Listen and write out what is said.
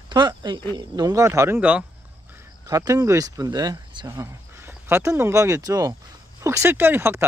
농가 다른가? 같은 거 있을 뿐데. 자, 같은 농가겠죠. 흙 색깔이 확.